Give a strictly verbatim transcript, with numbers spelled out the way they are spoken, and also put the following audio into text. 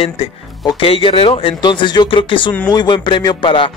Ok, guerrero, entonces yo creo que es un muy buen premio para